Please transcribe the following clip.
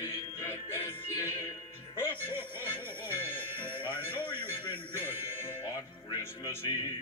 Good this year. Ho, ho, ho, ho, ho. I know you've been good on Christmas Eve.